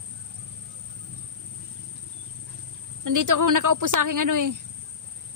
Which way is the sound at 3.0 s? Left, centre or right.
Right.